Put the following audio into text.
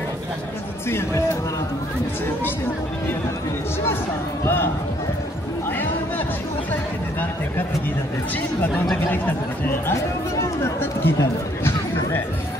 通訳が必要だなと思って通訳して。柴さんは、危うが自己採点で何点かって聞いたんで、チームがどんだけできたとかで、危うがどうだったって聞いたんですよね。